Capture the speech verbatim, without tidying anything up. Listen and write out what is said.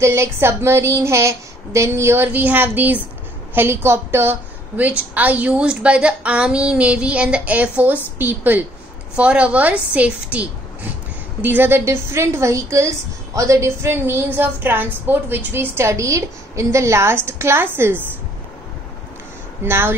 Like submarine hai, then here we have these helicopter which are used by the army, navy and the air force people for our safety. These are the different vehicles or the different means of transport which we studied in the last classes. Now.